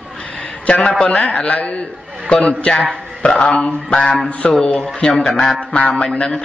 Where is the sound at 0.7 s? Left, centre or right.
Left.